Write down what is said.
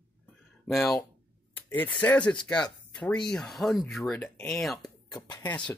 Now, it says it's got 300 amp capacity.